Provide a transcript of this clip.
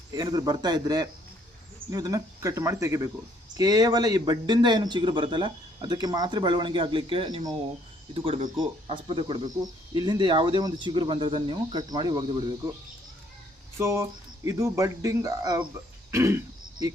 ಏನಾದರೂ ಬರ್ತಾ ಇದ್ದರೆ ನೀವು ಇದನ್ನು ಕಟ್ ಮಾಡಿ ತೆಗಿಬೇಕು. ಕೇವಲ ಈ ಬಡ್ಡಿಂದ ಏನು ಚಿಗುರು ಬರುತ್ತಲ್ಲ, ಅದಕ್ಕೆ ಮಾತ್ರ ಬೆಳವಣಿಗೆ ಆಗಲಿಕ್ಕೆ ನೀವು ಇದು ಕೊಡಬೇಕು, ಆಸ್ಪತ್ರೆ ಕೊಡಬೇಕು. ಇಲ್ಲಿಂದ ಯಾವುದೇ ಒಂದು ಚಿಗುರು ಬಂದರೆ ಅದನ್ನು ನೀವು ಕಟ್ ಮಾಡಿ ಒಗೆದು ಬಿಡಬೇಕು. ಸೊ ಇದು ಬಡ್ಡಿಂಗ್ ಈ.